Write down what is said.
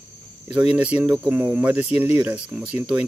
Eso viene siendo como más de 100 libras, como 120.